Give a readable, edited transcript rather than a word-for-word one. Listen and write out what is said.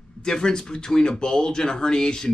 Difference between a bulge and a herniation.